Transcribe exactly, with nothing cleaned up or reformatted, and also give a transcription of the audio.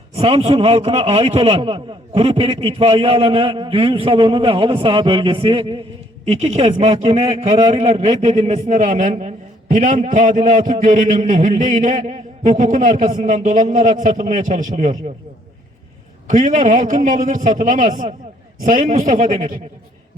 Samsun halkına ait olan Kurupelit itfaiye alanı, düğün salonu ve halı saha bölgesi iki kez mahkeme kararıyla reddedilmesine rağmen plan tadilatı görünümlü hülle ile hukukun arkasından dolanılarak satılmaya çalışılıyor. Kıyılar halkın malıdır, satılamaz. Sayın Mustafa Demir.